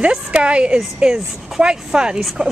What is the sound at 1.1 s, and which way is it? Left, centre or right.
Speech, centre.